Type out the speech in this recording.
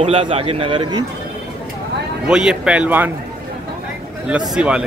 मोहल्ला जाकिर नगर की, वो ये पहलवान लस्सी वाले।